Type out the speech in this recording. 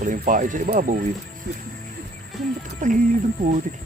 Pala yung pain sa ibabaw eh. Ang ba't katagilid ng putik?